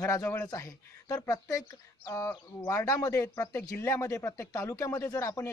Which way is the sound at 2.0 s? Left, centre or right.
Left.